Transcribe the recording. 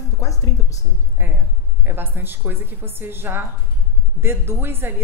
Quase 30%. É bastante coisa que você já deduz ali.